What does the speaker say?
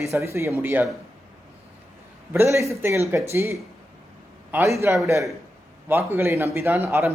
சரி செய்ய முடியாது. விடுதலை சிறுத்தைகள் கட்சி ஆதிதிராவிடர் வாக்குகளை நம்பிதான்.